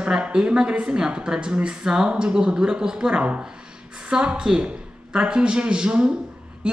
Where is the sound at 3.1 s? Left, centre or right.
Right.